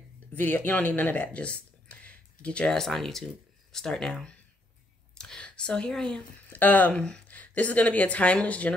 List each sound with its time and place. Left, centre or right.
0.3 s speech: left
2.7 s speech: centre
5.1 s a sound: centre
6.5 s speech: left
6.9 s speech: centre
7.2 s speech: left